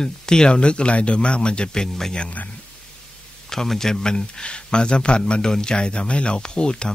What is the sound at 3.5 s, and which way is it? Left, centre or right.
A man's voice, centre.